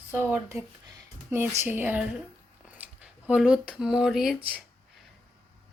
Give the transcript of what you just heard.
So অর্ধেক নিয়েছি। আর হলুদ, মরিচ।